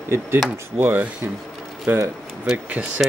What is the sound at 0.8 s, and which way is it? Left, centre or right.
Rub, right.